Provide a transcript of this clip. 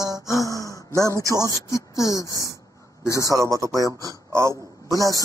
Namuncha ozib ketdingiz?" desa, Salomat opa ham, bilasiz.